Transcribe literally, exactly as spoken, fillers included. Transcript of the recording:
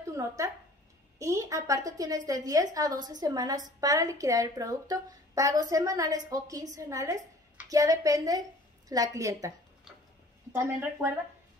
Tu nota. Y aparte tienes de diez a doce semanas para liquidar el producto, pagos semanales o quincenales, ya depende la clienta. También recuerda